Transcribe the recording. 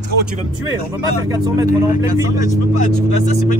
Frérot, tu vas me tuer, on peut pas faire 400 mètres, on est en pleine ville. 400 mètres, je peux pas, ça c'est pas une